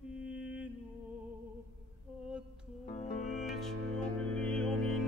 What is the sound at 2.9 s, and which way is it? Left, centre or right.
Music, left.